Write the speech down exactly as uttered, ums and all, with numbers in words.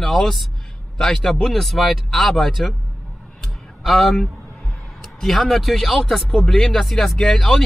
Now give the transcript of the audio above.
Aus, da ich da bundesweit arbeite. Ähm, die haben natürlich auch das Problem, dass sie das Geld auch nicht